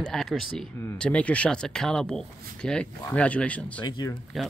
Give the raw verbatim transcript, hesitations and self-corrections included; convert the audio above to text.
Accuracy Mm. to make your shots accountable. Okay? Wow. Congratulations. Thank you. Yep.